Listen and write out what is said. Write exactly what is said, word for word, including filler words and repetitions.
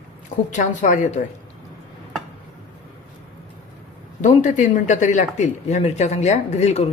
खूप छान स्वाद येतोय. दोन ते तीन मिनिटं तरी लागतील ह्या मिरच्या चांगल्या ग्रिल करून.